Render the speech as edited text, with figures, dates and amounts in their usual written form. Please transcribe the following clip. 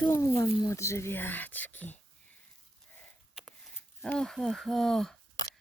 Tu mam modrzewiaczki. Oho, ho.